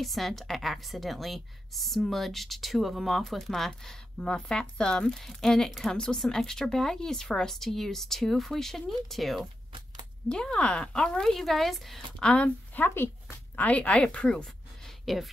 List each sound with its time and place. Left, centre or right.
0.0 s a woman's voice: centre
10.2 s speech: centre
12.2 s speech: centre
12.7 s a woman's voice: left; by 14.9 s centre
14.9 s a sound: centre